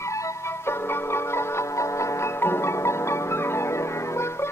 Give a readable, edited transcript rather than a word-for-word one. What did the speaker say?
(no speech)